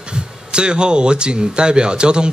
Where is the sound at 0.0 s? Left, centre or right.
Right.